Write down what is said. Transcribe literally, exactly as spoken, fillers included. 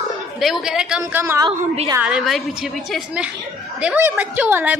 देवू कह रहे कम कम आओ, हम भी जा रहे हैं भाई पीछे पीछे इसमें। देवू ये बच्चों वाला है।